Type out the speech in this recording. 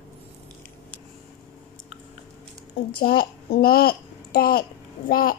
Jack, Ned, Bat, Rat.